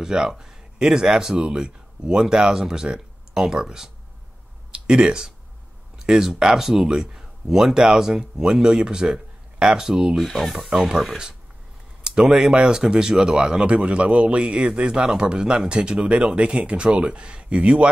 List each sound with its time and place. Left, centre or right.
0.0 s speech: centre
10.2 s speech: centre
10.5 s speech: centre
12.3 s speech: centre
13.7 s speech: right